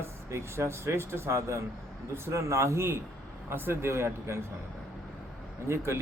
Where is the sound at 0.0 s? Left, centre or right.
Right.